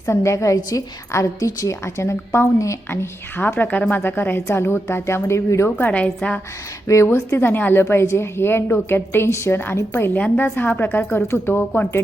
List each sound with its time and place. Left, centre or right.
0.0 s a woman's voice: left
2.9 s a woman's voice: left
5.7 s a woman's voice: left
6.8 s a woman's voice: left
10.2 s a woman's voice: left
10.4 s a woman's voice: left